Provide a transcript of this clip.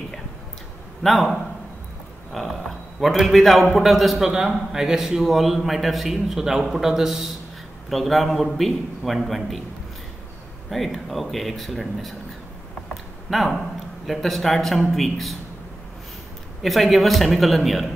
Hai. Now, what will be the output of this program? I guess you all might have seen. So the output of this program would be 120, right? Okay, excellent, Nisarg. Now let us start some tweaks. If I give a semicolon here,